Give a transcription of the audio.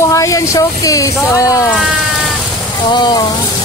Buhayan Showcase. Oh. Oh.